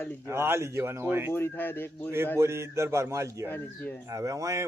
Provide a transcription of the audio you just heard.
આલી જવાનો. બોરી થાય તો એક બોરી. એક બોરી દરબારમાં આલી દેવાની. હવે.